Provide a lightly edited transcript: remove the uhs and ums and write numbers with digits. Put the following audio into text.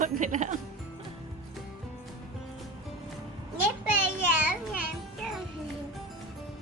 ไปแล้ว นี่ไปแล้วนะ